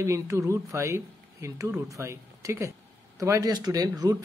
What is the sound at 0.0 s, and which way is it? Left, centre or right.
A man's voice, right.